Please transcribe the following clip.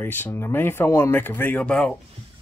The main thing I want to make a video about.